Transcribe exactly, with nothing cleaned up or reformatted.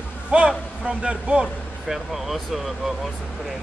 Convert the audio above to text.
Far from their border. Ver van onze, uh, onze grens.